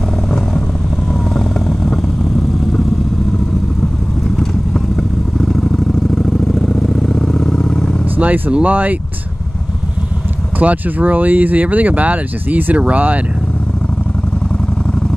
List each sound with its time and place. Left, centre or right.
1.3 s vehicle: centre
5.4 s vehicle: centre
8.2 s speech: right
10.6 s speech: right